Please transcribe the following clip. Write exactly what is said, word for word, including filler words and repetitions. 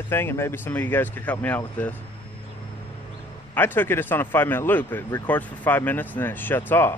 Thing, and maybe some of you guys could help me out with this. I took it, it's on a five minute loop. It records for five minutes and then it shuts off.